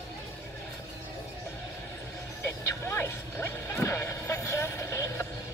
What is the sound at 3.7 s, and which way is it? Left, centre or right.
Vehicle, left.